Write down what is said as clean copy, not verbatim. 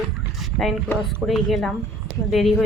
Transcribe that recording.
Line cross করেই গেলাম, দেরি হয়ে।